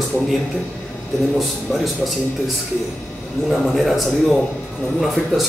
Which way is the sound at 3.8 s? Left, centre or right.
Centre.